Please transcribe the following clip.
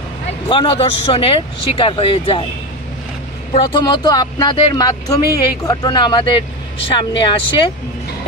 গণধর্ষণের শিকার হয়ে যায়। প্রথমত আপনাদের মাধ্যমেই এই ঘটনা আমাদের সামনে আসে।